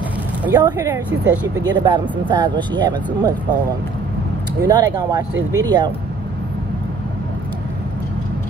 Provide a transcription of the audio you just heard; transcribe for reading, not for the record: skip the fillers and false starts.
Y'all hear that? She said she forget about them sometimes when she having too much fun. You know they gonna watch this video.